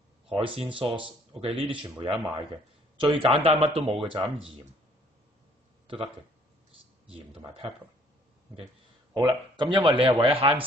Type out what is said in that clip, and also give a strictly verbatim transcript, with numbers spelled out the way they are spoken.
海鮮 sauce，OK，呢啲全部有得買嘅。最簡單乜都冇嘅就咁鹽都得嘅，鹽同埋 pepper。OK，好啦，咁因為你係為咗慳。